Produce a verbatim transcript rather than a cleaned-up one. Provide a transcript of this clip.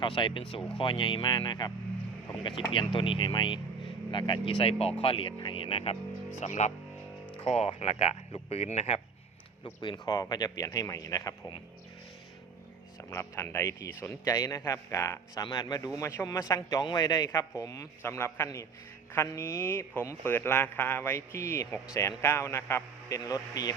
เขาใส่เป็นสูข้อใหญ่มากนะครับ ผมก็สิเปลี่ยนตัวนี้ให้ใหม่แล้วก็จีใส่ปลอกข้อเหรียญให้นะครับสำหรับ ข้อแล้วก็ลูกปืนนะครับ ลูกปืนคอก็จะเปลี่ยนให้ใหม่นะครับผม สำหรับท่านใดที่สนใจนะครับก็สามารถมาดูมาชมมาสั่งจองไว้ได้ครับผมสำหรับคันนี้คันนี้ผมเปิดราคาไว้ที่ หกแสนเก้าหมื่นนะครับ เป็นรถปี